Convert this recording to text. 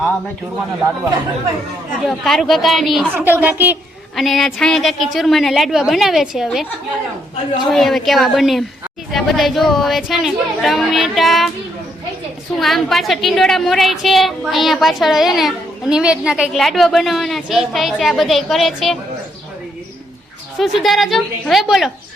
આ અમે ચૂરમાના લાડવા બનાવીએ. જો કારુ કાકાની શીતલ કાકી અને એના છાયા કાકી ચૂરમાના લાડવા બનાવે છે. હવે જોઈએ હવે કેવા બને. આ બધા જો હવે છે ને ટમેટા શું આમ પાછળ ટીંડોળા મોરાય છે, અહીંયા પાછળ છે ને નિવેદના કંઈક લાડવા બનાવવાના છે, એ થાય છે. આ બધા કરે છે. શું સુધારો છો હવે બોલો.